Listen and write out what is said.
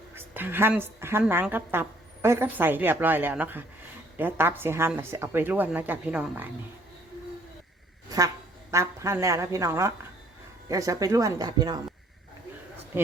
หั่นหนังกับตับเอ้ยกับใส่เรียบร้อยแล้วเนาะค่ะ เดี๋ยวตับสิหั่นแล้วสิเอาไปร่วนเนาะจ้ะพี่น้องบ้านนี้ ค่ะ ตับหั่นแล้วนะพี่น้องเนาะ เดี๋ยวจะไปร่วนจ้ะพี่น้อง